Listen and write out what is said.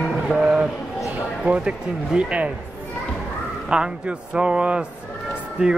The protecting the eggs. Ankylosaurus,